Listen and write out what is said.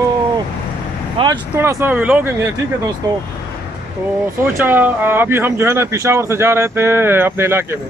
तो आज थोड़ा सा व्लॉगिंग है, ठीक है दोस्तों। तो सोचा अभी हम जो है ना पेशावर से जा रहे थे अपने इलाके में।